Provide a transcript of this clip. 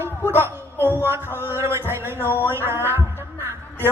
พูด ก็ตัวเธอน่ะไม่ใช่น้อยๆนะ น้ำหนัก เดี๋ยว